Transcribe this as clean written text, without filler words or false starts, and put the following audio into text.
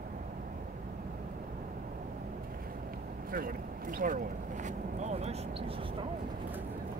Here, buddy. Too far away. Oh, nice piece of stone.